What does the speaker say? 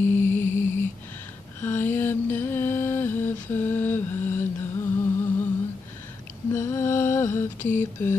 I am never alone. Love deeper.